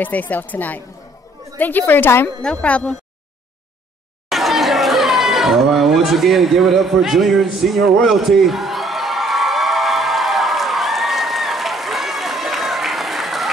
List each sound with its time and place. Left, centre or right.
0.0 s speech: left
2.4 s speech: centre
4.3 s chatter: centre